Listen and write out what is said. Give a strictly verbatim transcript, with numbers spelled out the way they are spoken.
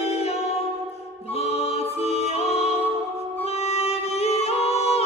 Gratia.